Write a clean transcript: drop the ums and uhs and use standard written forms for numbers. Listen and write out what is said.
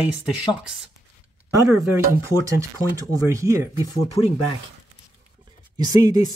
The shocks. Another very important point over here before putting back. You see this?